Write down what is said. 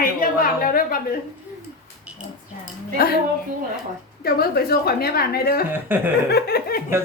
เมียบ้านแล้วเด้อบัดนี้ เจ้ามือไปส่งข่อยเมียบ้านได้เด้อ เดี๋ยว